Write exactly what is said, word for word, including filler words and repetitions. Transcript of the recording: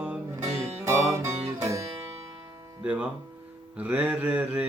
Mi, fa, mi, re. Devam. Re, re, re.